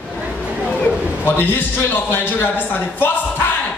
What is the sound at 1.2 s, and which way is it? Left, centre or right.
A man's voice, left.